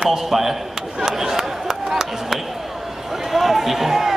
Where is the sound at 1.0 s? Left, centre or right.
Centre.